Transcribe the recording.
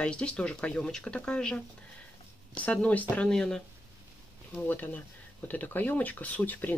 И здесь тоже каемочка такая же. С одной стороны она. Вот она. Вот эта каемочка. Суть, в принципе.